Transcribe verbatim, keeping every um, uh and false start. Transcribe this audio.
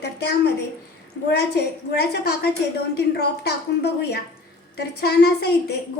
तर त्यामध्ये गुळाचे गुळाच्या पाकाचे दोन तीन ड्रॉप टाकून बघूया. तर छान असं इथे.